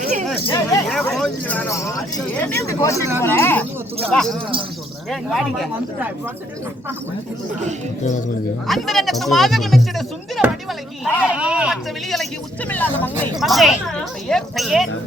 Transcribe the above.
என்ன இப்படி கோச்சிட்டு போற? இங்க வா. ஏய், இங்க வாடிங்க. அந்தரங்கத்து மாதர்கள் மெச்சிட சுந்தர வடிவழகி, மற்ற வெளியழகி, உச்சமில்லாத மங்கை. மங்கை. பெயர் பெயர்.